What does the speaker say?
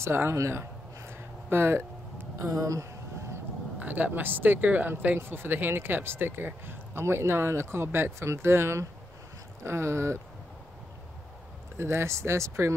So I don't know. But I got my sticker. I'm thankful for the handicap sticker. I'm waiting on a call back from them. That's pretty